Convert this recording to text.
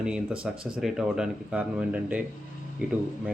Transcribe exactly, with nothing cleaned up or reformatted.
ఇంత success rate అవ్వడానికి కారణం ఏంటంటే ఇటు.